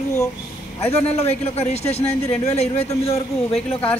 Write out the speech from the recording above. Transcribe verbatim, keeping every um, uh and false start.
ఐదో నెలల వెహికల్ యొక్క రిజిస్ట్రేషన్ అయింది. రెండు వేల ఇరవై తొమ్మిది వరకు వెహికల్ యొక్క.